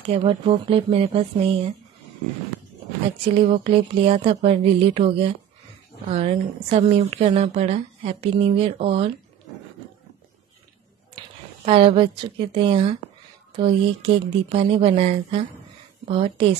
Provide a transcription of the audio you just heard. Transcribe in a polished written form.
किया, बट वो क्लिप मेरे पास नहीं है। एक्चुअली वो क्लिप लिया था पर डिलीट हो गया और सब म्यूट करना पड़ा। Happy new year all. 12 बज चुके थे यहाँ। तो ये केक दीपा ने बनाया था, बहुत टेस्टी।